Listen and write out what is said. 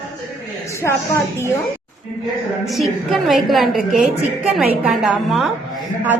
சப்பாத்தியும் chicken வைக்கலான் இருக்கேன். Chicken வைக்காண்டாமா.